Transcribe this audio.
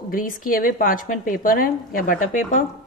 Greece किए हुए parchment paper है या बटर पेपर।